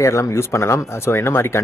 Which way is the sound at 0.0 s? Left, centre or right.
Left.